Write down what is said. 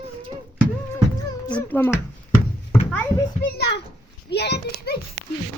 Zıplama. Hadi bismillah. Bir yere düşmek istiyorum.